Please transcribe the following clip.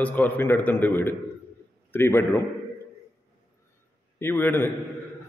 Square ഫീറ്റിന്റെ അടുത്തുണ്ട് വീട്. 3 bedroom. ഈ വീടിന്